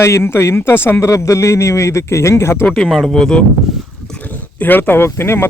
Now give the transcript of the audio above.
ಇಂಥ ಸಂದರ್ಭದಲ್ಲಿ ನೀವು ಇದಕ್ಕೆ ಹೆಂಗೆ ಹತೋಟಿ ಮಾಡ್ಬೋದು ಹೇಳ್ತಾ ಹೋಗ್ತೀನಿ.